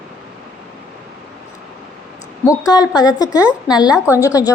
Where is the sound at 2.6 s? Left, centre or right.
Centre.